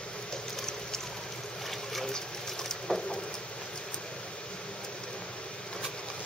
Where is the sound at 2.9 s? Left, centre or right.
Left.